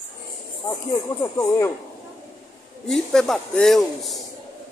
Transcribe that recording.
Aqui, ele consertou o erro. Hiper Mateus.